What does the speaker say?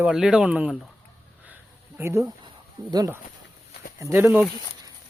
വള്ളിയുടെ വണ്ണം കണ്ടോ? ഇതുണ്ടോ? എന്തേലും നോക്കി.